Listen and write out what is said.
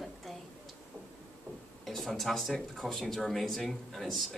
Book Day? It's fantastic, the costumes are amazing, and it's a